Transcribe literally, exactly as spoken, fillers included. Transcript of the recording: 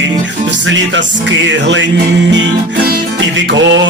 з літа скиглені, під іконами.